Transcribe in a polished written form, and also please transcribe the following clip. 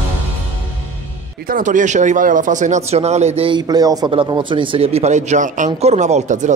Il Taranto riesce ad arrivare alla fase nazionale dei playoff per la promozione in Serie B, pareggia ancora una volta 0-0.